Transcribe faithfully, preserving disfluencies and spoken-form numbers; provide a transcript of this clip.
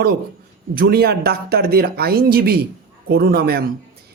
Junior ডাক্তারদের আইনজীবী করুণা ma'am.